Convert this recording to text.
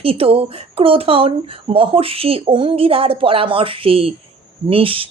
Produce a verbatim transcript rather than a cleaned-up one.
ভীত ক্রোধন মহর্ষি অঙ্গিরার পরামর্শে।